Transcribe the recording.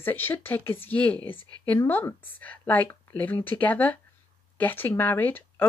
That should take us years in months, like living together, getting married,